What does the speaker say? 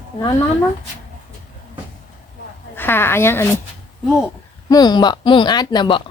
นอนนอนนอน ผ้าอะหยังอันนี้ หมู่ มุ้งบ่มุ้งอัดน่ะบ่